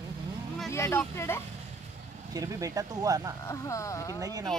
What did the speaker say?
ये अडॉप्टेड है। फिर भी बेटा तो हुआ ना। हाँ। लेकिन नहीं है ना।